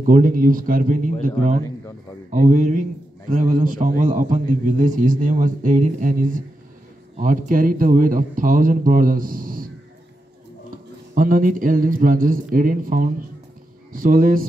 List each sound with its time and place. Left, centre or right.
0.0 s a man's voice: right
11.1 s a man's voice: right